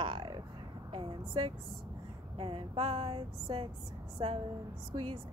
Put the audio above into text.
5 and 6 and 5, 6, 7, squeeze.